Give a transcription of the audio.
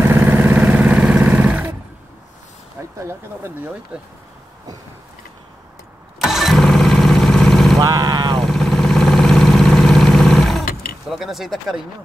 Ahí está, ya quedó prendido, ¿viste? ¡Wow! Eso es lo que necesitas, cariño.